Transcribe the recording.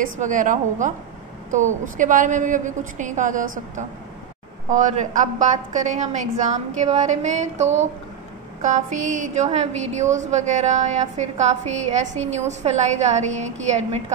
वगैरह होगा, तो उसके बारे में भी अभी कुछ नहीं कहा जा सकता। और अब बात करें हम एग्ज़ाम के बारे में, तो काफ़ी जो है वीडियोस वगैरह या फिर काफ़ी ऐसी न्यूज़ फैलाई जा रही हैं कि एडमिट।